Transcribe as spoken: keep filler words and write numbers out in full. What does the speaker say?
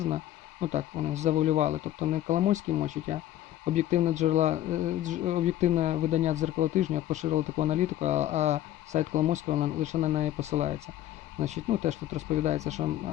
Ну так, вони завуалювали, тобто не Коломойський мочить, а об'єктивне джерела, е, дж- об'єктивне видання «Дзеркало тижня» поширило таку аналітику, а, а сайт Коломойського на- лише на неї посилається. Значить, ну теж тут розповідається, що.